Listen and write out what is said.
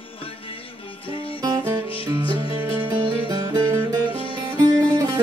(no speech)